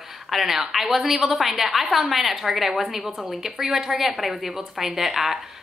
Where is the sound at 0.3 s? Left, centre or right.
Centre.